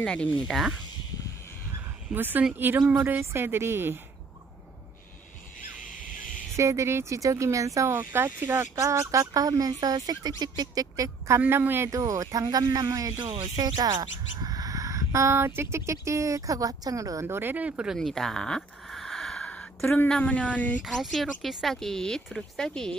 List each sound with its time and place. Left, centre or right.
0.0 s a woman's voice: centre
0.5 s speech: centre
2.1 s speech: right
6.5 s speech: right
7.9 s speech: right
11.2 s speech: right
11.9 s speech: right
17.4 s speech: right
17.9 s a sound: centre
20.1 s a woman's voice: centre
20.8 s speech: centre